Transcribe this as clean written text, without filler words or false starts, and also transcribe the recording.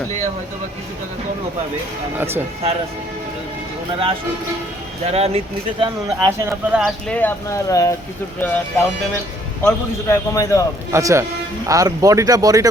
হয়তো বা কিছু টাকা কমেও পাবে। স্যার আছে, ওনারা আসুন, যারা নিতে চান আসেন আপনারা, আসলে আপনার কিছু ডাউন পেমেন্ট অল্প কিছু টাকা কমাই দেওয়া হবে। আচ্ছা, আর বডিটা?